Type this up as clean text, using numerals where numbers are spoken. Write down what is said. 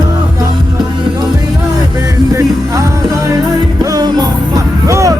ทำไมก็ไม่ได้มีสิทธิ์อะไรให้เธอมองมา